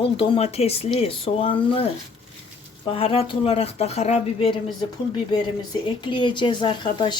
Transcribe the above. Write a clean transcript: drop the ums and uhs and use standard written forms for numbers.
Bol domatesli, soğanlı, baharat olarak da karabiberimizi, pul biberimizi ekleyeceğiz arkadaşlar.